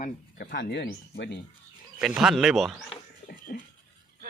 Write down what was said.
มันกับพันเยอะนี่เบิดนี่ เป็นพันเลยบ่?